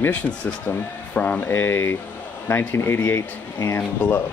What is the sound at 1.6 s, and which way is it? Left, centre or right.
Speech, left.